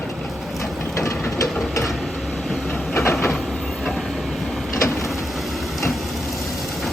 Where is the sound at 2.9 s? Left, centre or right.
Left.